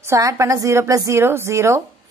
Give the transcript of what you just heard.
So add பண்ண 0 plus 0 0.